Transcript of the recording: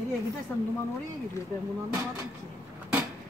Nereye gidersem duman oraya gidiyor. Ben bunu anlamadım ki.